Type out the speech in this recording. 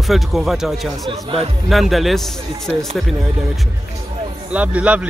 Failed to convert our chances, but nonetheless, it's a step in the right direction. Lovely, lovely.